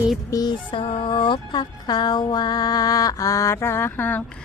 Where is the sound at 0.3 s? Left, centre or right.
Left.